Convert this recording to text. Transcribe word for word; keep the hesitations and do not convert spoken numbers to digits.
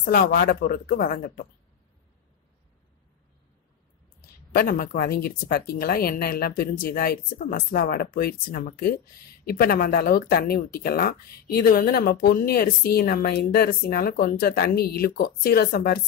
மசாலா வாடை போகிறதுக்கு வதங்கட்டும். இப்போ நமக்கு வதங்கிருச்சு பார்த்தீங்களா, எண்ணெய் எல்லாம் பிரிஞ்சு இதாயிருச்சு. இப்போ மசாலா வாடை போயிடுச்சு நமக்கு. இப்போ நம்ம அந்த அளவுக்கு தண்ணி ஊற்றிக்கலாம். இது வந்து நம்ம பொன்னி அரிசி, நம்ம இந்த அரிசினாலும் கொஞ்சம் தண்ணி இழுக்கும். சீரக சம்பா அரிசி.